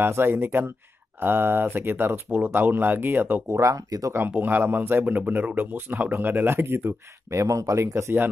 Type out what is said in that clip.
Rasa ini kan sekitar 10 tahun lagi atau kurang itu kampung halaman saya bener-bener udah musnah, udah nggak ada lagi tuh. Memang paling kesian.